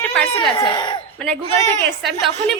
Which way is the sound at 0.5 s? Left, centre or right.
Centre.